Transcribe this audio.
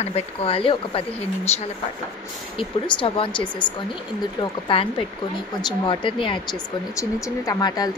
నానబెట్టుకోవాలి ఒక 15 నిమిషాల పాటు. ఇప్పుడు స్టవ్ ఆన్ చేసేసుకొని ఇందులో ఒక ప్యాన్ పెట్టుకొని కొంచెం వాటర్ని యాడ్ చేసుకొని చిన్న చిన్న టమాటాలు.